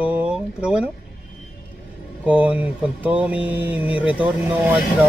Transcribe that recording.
Pero bueno, con todo mi retorno al trabajo.